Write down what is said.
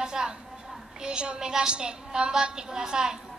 皆さん、優勝目指して頑張ってください。